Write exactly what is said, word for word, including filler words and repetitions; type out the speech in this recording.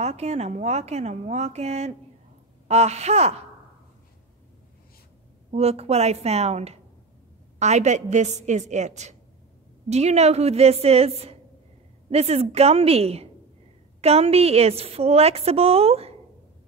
Walking, I'm walking, I'm walking. Aha! Look what I found. I bet this is it. Do you know who this is? This is Gumby. Gumby is flexible.